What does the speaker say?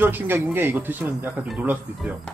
충격인 게 이거 드시면 약간 좀 놀랄 수도 있어요.